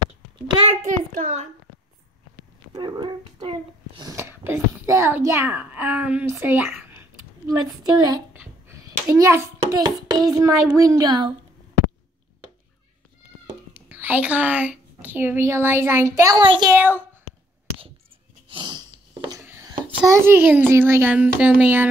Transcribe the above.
The character's gone. But still, yeah. So yeah, let's do it. And yes, this is my window. Hi, car. Do you realize I'm filming you? So as you can see, like, I'm filming out.